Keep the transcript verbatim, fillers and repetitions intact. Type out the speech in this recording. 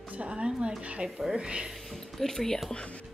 So I'm like hyper. Good for you.